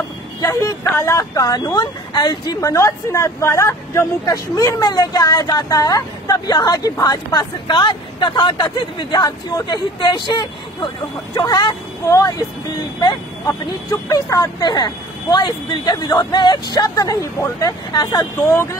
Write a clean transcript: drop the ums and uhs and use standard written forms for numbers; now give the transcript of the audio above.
यही काला कानून एलजी मनोज सिन्हा द्वारा जम्मू कश्मीर में लेके आया जाता है, तब यहाँ की भाजपा सरकार तथा कथित विद्यार्थियों के हितैषी जो है वो इस बिल पे अपनी चुप्पी साधते हैं, वो इस बिल के विरोध में एक शब्द नहीं बोलते। ऐसा दोगला।